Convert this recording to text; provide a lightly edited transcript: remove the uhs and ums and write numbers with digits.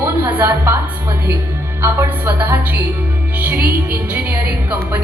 2005 मध्ये आपण स्वतःची श्री इंजिनिअरिंग कंपनी.